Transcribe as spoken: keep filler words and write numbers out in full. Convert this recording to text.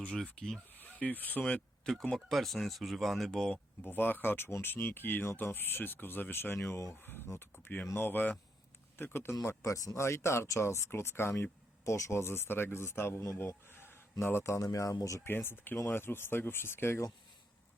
Używki. I w sumie tylko MacPherson jest używany, bo, bo wahacz, łączniki, no to wszystko w zawieszeniu, no to kupiłem nowe. Tylko ten MacPherson. A i tarcza z klockami poszła ze starego zestawu, no bo nalatane miałem może pięćset kilometrów z tego wszystkiego.